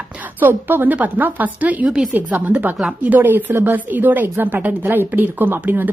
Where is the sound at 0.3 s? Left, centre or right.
Right.